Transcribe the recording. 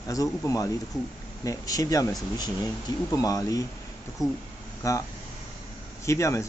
အဲဆိုဥပမာလေးတစ်ခုနဲ့ရှင်းပြမယ်ဆိုလို့ရှိရင်ဒီဥပမာလေးတစ်ခုကရေးပြမယ်။